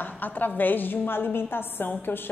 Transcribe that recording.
Através de uma alimentação que eu chamo